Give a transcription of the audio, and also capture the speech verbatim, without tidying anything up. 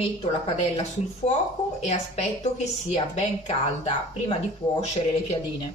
Metto la padella sul fuoco e aspetto che sia ben calda prima di cuocere le piadine.